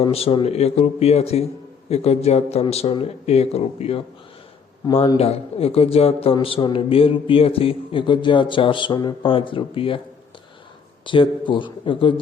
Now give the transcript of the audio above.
301 રૂપિયાથી 1301 રૂપિયો. માંડાલ 1302 રૂપિયાથી 1405 રૂપિયા. જેતપુર.